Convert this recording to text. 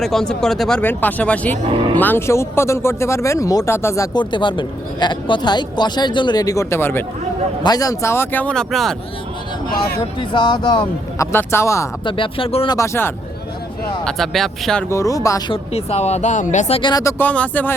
Concept করাতে পারবেন, পাশাপাশি মাংস উৎপাদন করতে পারবেন, মোটা তাজা করতে পারবেন, এক কথায় কষাইয়ের জন্য রেডি করতে পারবেন। ভাইজান, চাওয়া কেমন আপনার? 62 চা দাম। আপনার চাওয়া, আপনার ব্যবসার গরু না বাসার? আচ্ছা, ব্যবসার গরু, 62 চাওয়া দাম। বেচা কেনা তো কম আছে ভাই।